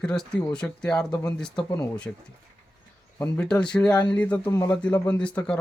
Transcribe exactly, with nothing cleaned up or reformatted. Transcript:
फिरस्ती होऊ शकते, अर्धबंदिस्त पण होऊ शकते. पण बिटल शेळी आणली तर तुम्हाला तिला बंदिस्त करा.